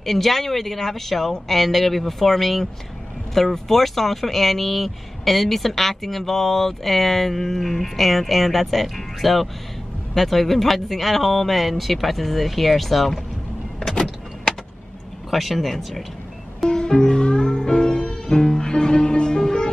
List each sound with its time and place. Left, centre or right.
0.0 s speech: centre
15.3 s speech: centre
16.6 s music: centre